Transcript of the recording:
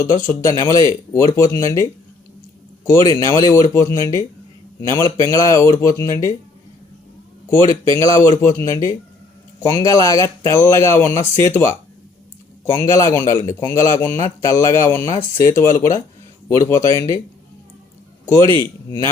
చూద్దాం. శుద్ధ నెమలి ఓడిపోతుందండి. కోడి నెమలి ఓడిపోతుందండి. నెమలి పింగళ ఓడిపోతుందండి. కోడి పింగళ ఓడిపోతుందండి. కొంగలాగా తెల్లగా ఉన్న సేతువ, కొంగలాగా ఉండాలండి. కొంగలాగా ఉన్న తెల్లగా ఉన్న సేతువాలు కూడా ఓడిపోతాయండి. కోడి.